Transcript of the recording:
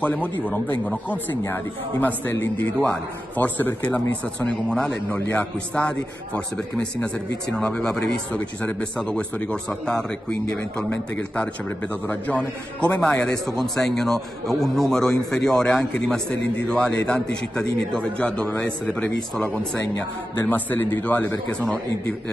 Quale motivo non vengono consegnati i mastelli individuali? Forse perché l'amministrazione comunale non li ha acquistati, forse perché MessinaServizi non aveva previsto che ci sarebbe stato questo ricorso al TAR e quindi eventualmente che il TAR ci avrebbe dato ragione. Come mai adesso consegnano un numero inferiore anche di mastelli individuali ai tanti cittadini dove già doveva essere previsto la consegna del mastello individuale perché sono